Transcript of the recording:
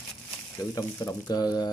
Giữ trong cái động cơ.